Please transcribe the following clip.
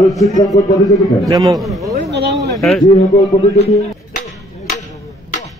চিত্ৰাংকন প্ৰতিযোগিতা। যিসকল প্ৰতিযোগী।